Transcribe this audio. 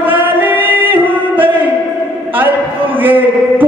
हुँदै आइपुगे।